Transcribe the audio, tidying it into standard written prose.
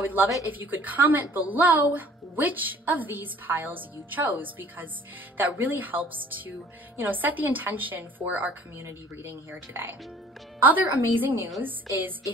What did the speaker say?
I would love it if you could comment below which of these piles you chose, because that really helps to, set the intention for our community reading here today. Other amazing news is if